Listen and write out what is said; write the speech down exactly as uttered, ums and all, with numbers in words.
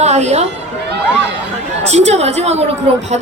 아이야? 진짜 마지막으로 그럼 바다.